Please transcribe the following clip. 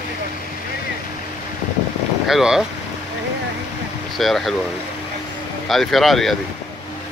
حلوة ها؟ السيارة حلوة هذه فيراري هذه.